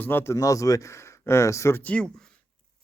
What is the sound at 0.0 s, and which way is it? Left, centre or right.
Speech, left.